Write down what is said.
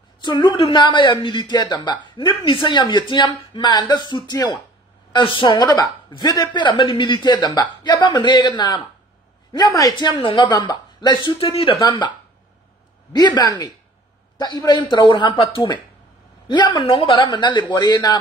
Sẽn lubd b naamã yaa militaire dãmba, neb ninsã yãmb yetɩ yãmb maanda soutien wã n sõngdba, VDP rãmbã ne militaire dãmba, yaa bãmb n reegd naamã. Yãmb sã yetɩ yãmb nonga bãmba la y soutenida bãmba, bɩ bãnge t'a Ibrahim Traoré sãn pa tʋme, yãmb n nongba rãmb n na n lebg wa ree naamã.